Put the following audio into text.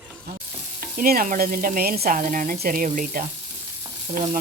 ഇനി നമ്മളിതിന്റെ മെയിൻ സാധനമാണ് ചെറിയ ഉള്ളിട്ടാ. അത് നമ്മൾ.